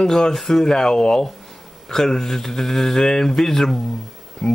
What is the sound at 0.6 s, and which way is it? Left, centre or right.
Speech, centre.